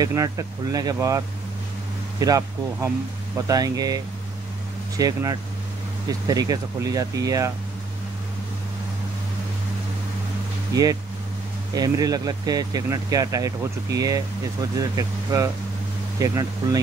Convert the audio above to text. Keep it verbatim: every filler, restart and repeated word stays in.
Check नट खुलने के बाद फिर आपको हम बताएंगे चेक नट किस तरीके से खोली जाती है। ये एमरी लग लग के चेक नट क्या टाइट हो चुकी है, इस वजह से ट्रैक्टर चेक नट खुल नहीं।